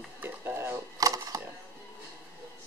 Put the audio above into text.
Get that out, because, yeah.